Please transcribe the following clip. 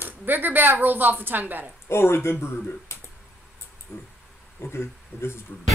Burger Bear rolls off the tongue better. All right then, Burger Bear. Okay, I guess it's Burger Bear.